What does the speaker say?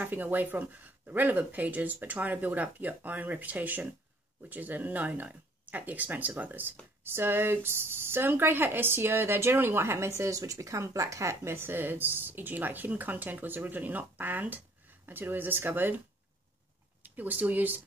Traffic away from the relevant pages, but trying to build up your own reputation, which is a no-no at the expense of others. So some Greyhat SEO, they're generally white hat methods, which become black hat methods, e.g. like hidden content was originally not banned until it was discovered. People still use